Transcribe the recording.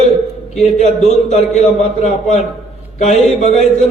की येत्या 2 तारखेला मात्र आपण काही बघायचं.